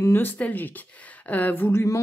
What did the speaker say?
Nostalgique. Vous lui